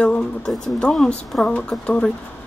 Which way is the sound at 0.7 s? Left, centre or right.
Centre.